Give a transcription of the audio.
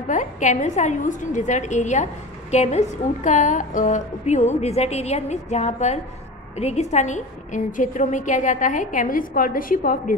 पर camels are used in desert area. Camels ऊँट का उपयोग डिजर्ट एरिया में जहाँ पर रेगिस्तानी क्षेत्रों में किया जाता है। Camel is called the ship of.